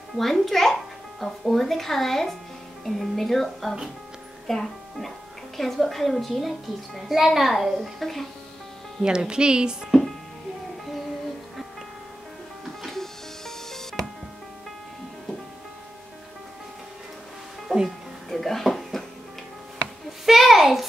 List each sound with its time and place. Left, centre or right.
0.1 s a child's voice: centre
8.0 s speech: centre
9.0 s speech: centre
9.8 s music: centre
12.8 s music: centre
17.8 s music: centre
20.2 s a sound: centre